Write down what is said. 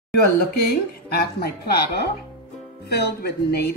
You are looking at my platter filled with native.